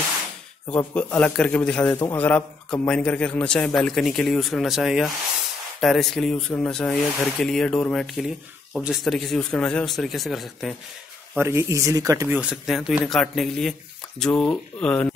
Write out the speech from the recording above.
देखो आपको अलग करके भी दिखा देता हूँ। अगर आप कंबाइन करके रखना चाहें, बैल्कनी के लिए यूज़ करना चाहें या टेरेस के लिए यूज़ करना चाहें या घर के लिए, डोर मैट के लिए, आप जिस तरीके से यूज़ करना चाहें उस तरीके से कर सकते हैं। और ये इजीली कट भी हो सकते हैं। तो इन्हें काटने के लिए जो।